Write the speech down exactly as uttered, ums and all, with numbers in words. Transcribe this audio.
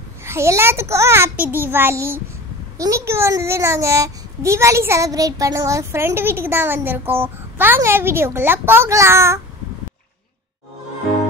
எல்லாத்துக்கும் ஹாப்பி தீபாவளி. இன்னைக்கு வந்து நாங்கள் தீபாவளி செலிப்ரேட் பண்ண ஒரு ஃப்ரெண்டு வீட்டுக்கு தான் வந்திருக்கோம். வாங்க வீடியோக்குள்ளே போகலாம்.